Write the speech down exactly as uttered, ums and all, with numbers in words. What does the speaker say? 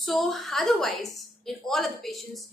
So otherwise, in all other patients,